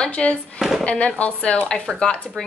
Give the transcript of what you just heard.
Lunches. And then also I forgot to bring